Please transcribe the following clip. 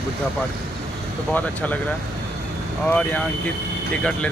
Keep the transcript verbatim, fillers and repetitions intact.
Buddha park, तो बहुत अच्छा लग रहा है। और यहाँ अंकित टिकट ले।